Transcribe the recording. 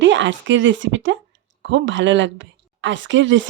আজকের রেসিপিটা খুব ভালো লাগবে। আজকের রেসিপি।